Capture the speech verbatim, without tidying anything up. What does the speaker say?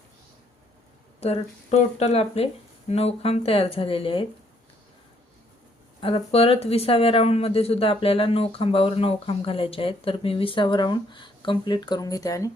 तर टोटल आपले नऊ खांब तयार झालेले आहेत. आता परत विसाव्या राऊंडमध्ये सुद्धा आपल्याला नऊ खांबावर नऊ खांब घालायचे आहेत. तर मी विसावा राऊंड कंप्लीट करून घेते आणि.